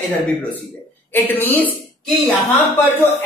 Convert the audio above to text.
इधर भी प्रोसीड है। It means कि यहां पर जो